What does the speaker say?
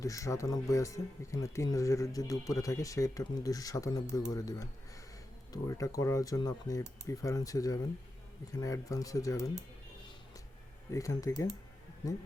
297 আছে, এখানে 3000 যদি উপরে থাকে সেক্ষেত্রে আপনি 297 করে দেবেন। তো এটা করার জন্য আপনি প্রিফারেন্সে যাবেন, এখানে অ্যাডভান্সে যাবেন, এখান থেকে আপনি